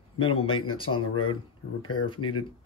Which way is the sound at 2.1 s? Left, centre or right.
Left.